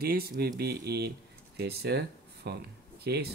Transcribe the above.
This will be in phasor form. Okay,